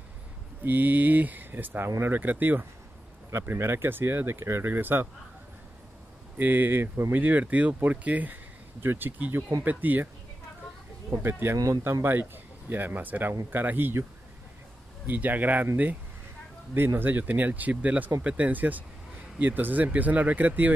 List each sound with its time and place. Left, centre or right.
0.7 s speech: right
3.3 s speech: right
6.3 s speech: right
7.1 s speech: right
11.1 s speech: right
11.5 s speech: right
11.8 s speech: right
15.0 s speech: right